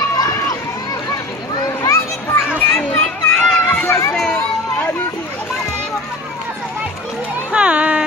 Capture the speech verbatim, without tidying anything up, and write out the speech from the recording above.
Hi.